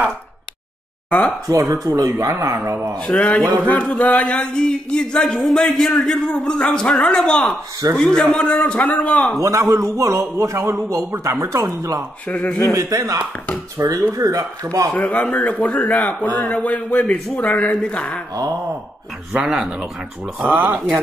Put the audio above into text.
啊，主要是住了远了，知道吧？是啊，你不住的，你咱就买一二斤猪，不能咱们穿上来吧？是。有钱往这上穿着吧？我那回路过了，我上回路过，我不是专门找你去了？是是是。你没在那，村里有事的，是吧？是俺们这过事了，过事了，我也没住，但是也没干。哦，软烂的了，我看住了好。啊，你看。